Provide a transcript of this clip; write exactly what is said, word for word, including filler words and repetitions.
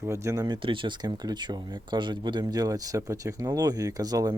Динамометрическим ключом. Як кажуть, будемо робити все по технології. Казали.